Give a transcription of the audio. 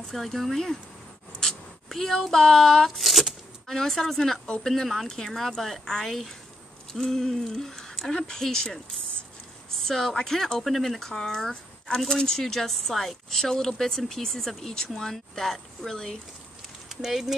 Feel like doing my hair. P.O. Box. I know I said I was going to open them on camera, but I don't have patience. So I kind of opened them in the car. I'm going to just like show little bits and pieces of each one that really made me.